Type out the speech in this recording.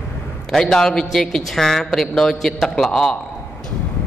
ហើយដល់វិជិកិច្ឆាប្រៀបដូចជាទឹកល្អក់។